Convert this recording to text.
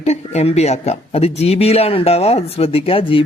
MB ആക്കാം. അത് GBയിലാണ് ഉണ്ടാവുക, അത് ശ്രദ്ധിക്കുക.